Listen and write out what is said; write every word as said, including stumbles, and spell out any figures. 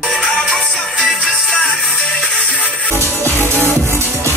I want something just like this.